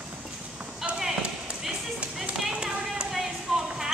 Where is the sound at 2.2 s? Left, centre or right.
Centre.